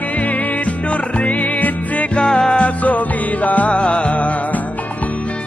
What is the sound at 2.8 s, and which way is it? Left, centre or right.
Music, left.